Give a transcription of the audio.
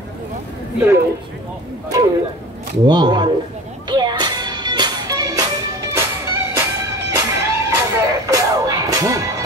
3, 2, 1. Yeah. Everglow.